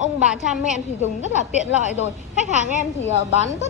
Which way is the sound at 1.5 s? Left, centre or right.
Left.